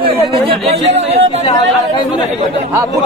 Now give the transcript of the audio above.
हाँ।